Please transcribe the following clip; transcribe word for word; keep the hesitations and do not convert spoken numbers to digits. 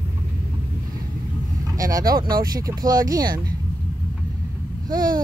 And I don't know if she could plug in.